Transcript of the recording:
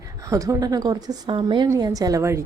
അതുകൊണ്ട് തന്നെ കുറച്ച് സമയം ഞാൻ ചിലവഴിക്കും.